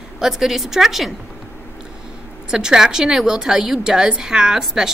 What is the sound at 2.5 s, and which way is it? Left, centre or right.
A woman's voice, centre.